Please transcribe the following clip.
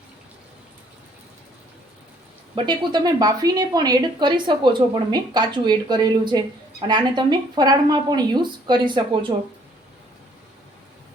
બટેકું તમે બાફીને પણ એડ કરી શકો છો, પણ મેં કાચું એડ કરેલું છે અને આને તમે ફરાળમાં પણ યુઝ કરી શકો છો.